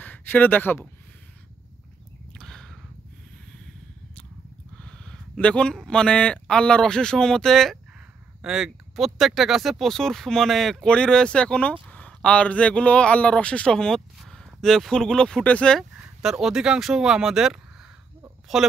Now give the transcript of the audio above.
সেটা দেখাবো। দেখুন, মানে আল্লাহর অশেষ রহমতে প্রত্যেকটা গাছে প্রচুর মানে কড়ি রয়েছে এখনও। আর যেগুলো আল্লাহর অশেষ রহমত যে ফুলগুলো ফুটেছে তার অধিকাংশ আমাদের ফলে।